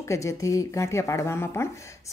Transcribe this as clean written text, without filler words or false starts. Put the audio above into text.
કે જેથી ગાંઠિયા પાડવામાં પણ.